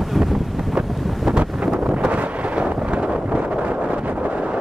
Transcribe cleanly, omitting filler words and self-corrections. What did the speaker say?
(no speech)